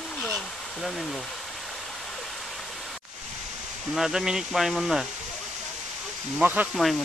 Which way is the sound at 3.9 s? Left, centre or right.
Centre.